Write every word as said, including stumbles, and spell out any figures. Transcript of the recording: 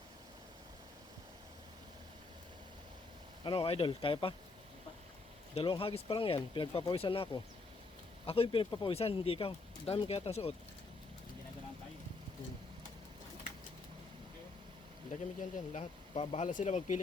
Ano, idol, kaya pa? Dalawang hagis pa lang yan, pinagpapawisan na ako. Ako yung pinagpapawisan, hindi ikaw. Dami kaya tang suot. Hindi ginagawa tayo. Hmm. Lagay mo dyan dyan, lahat. Pa bahala sila magpili.